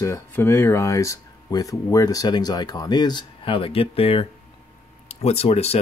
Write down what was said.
To familiarize with where the settings icon is, how to get there, what sort of